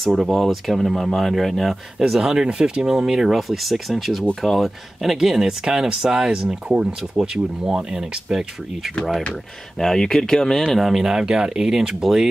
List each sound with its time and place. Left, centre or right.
0.0 s speech: centre
9.8 s speech: centre
10.8 s speech: centre